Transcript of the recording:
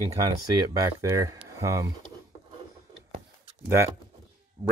You can kind of see it back there. That